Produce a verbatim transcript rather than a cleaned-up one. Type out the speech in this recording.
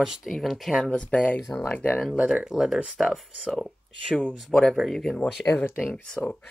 Washed even canvas bags and like that, and leather leather stuff. So shoes, whatever, you can wash everything. So.